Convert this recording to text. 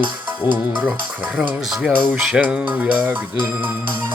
Urok rozwiał się jak dym.